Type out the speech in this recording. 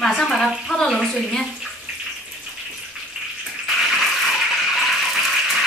马上把它泡到冷水里面。